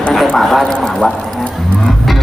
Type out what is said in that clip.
ตั้งแต่หมาบ้านยังหมาวัดนะฮะ